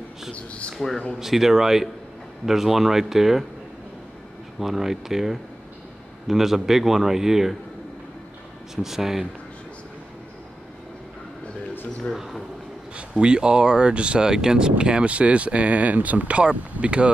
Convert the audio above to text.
Because there's a square holding. See, they're right. There's one right there. There's one right there. Then there's a big one right here. It's insane. It is. It's very cool. We are just getting some canvases and some tarp because.